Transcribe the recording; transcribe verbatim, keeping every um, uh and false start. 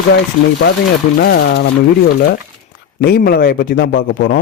Guys, இன்றைக்கி பார்த்தீங்க அப்படின்னா நம்ம வீடியோவில் நெய் மிளகாயை பற்றி தான் பார்க்க போகிறோம்.